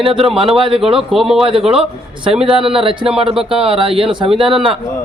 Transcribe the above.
ಏನಾದರೂ ಮನವಾದಿಗಳು, ಕೋಮುವಾದಿಗಳು ಸಂವಿಧಾನನ ರಚನೆ ಮಾಡ್ಬೇಕ, ಏನು ಸಂವಿಧಾನನ.